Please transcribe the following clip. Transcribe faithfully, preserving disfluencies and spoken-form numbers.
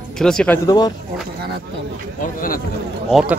Kraska qayerda bor? Orqa qanotda. Orqa qanotda. Orqa.